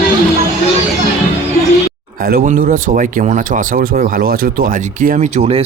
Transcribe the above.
Hello বন্ধুরা, সবাই কেমন আছো? আশা করি সবাই ভালো আছো। তো আজকে আমি চলে